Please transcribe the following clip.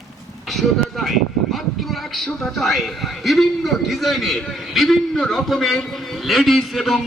100 টাকায়, মাত্র 100 টাকায় বিভিন্ন ডিজাইনের বিভিন্ন রকমের লেডিস এবং।